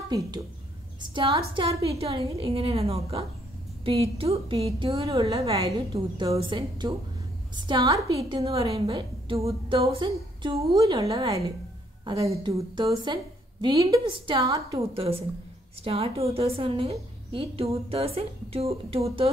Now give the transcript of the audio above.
P2. Star star P2 ആണെങ്കിൽ ഇങ്ങനെ തന്നെ നോക്കാം. P2, P2-ലുള്ള value 2002. Star P2 എന്ന് പറയുമ്പോൾ 2002-ലുള്ള വാല്യൂ, അതായത് 2000 വീണ്ടും സ്റ്റാർ 2000. സ്റ്റാർ 2000 ആണെങ്കിൽ ഈ 2002.